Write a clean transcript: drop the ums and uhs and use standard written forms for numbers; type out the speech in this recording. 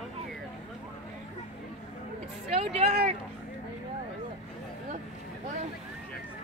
It's so dark. I know. Look. Look.